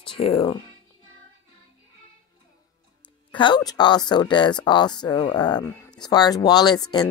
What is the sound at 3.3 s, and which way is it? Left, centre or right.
Speech, centre.